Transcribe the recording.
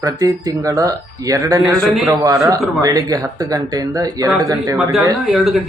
ಪ್ರತಿ ತಿಂಗಳ ಎರಡನೇ ಎರಡನೇ ಶುಕ್ರವಾರ ಶುಕ್ರವಾರ. ಬೆಳಿಗ್ಗೆ 10 ಗಂಟೆಯಿಂದ 2 ರಾತ್ರಿ ಗಂಟೆವರೆಗೆ. ಮಧ್ಯಾಹ್ನ 2 ಗಂಟೆ.